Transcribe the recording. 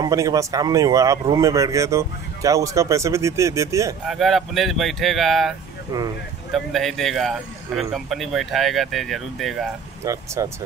Company के पास काम नहीं हुआ, आप रूम में बैठ गए तो क्या उसका पैसे भी देती है? अगर अपने बैठेगा तब नहीं देगा, अगर कंपनी बैठाएगा तो जरूर देगा। अच्छा।